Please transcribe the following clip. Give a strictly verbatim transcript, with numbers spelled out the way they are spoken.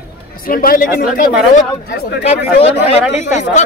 असलम भाई, लेकिन उनका विरोध उनका विरोध है कि इसका।